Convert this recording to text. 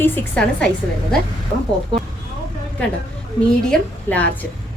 6 ആണ് സൈസ് വരുന്നത്. അപ്പം പോപ്കോൺ കണ്ടോ, മീഡിയം, ലാർജ്.